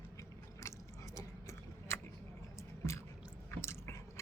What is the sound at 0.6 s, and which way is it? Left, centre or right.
Gears, left.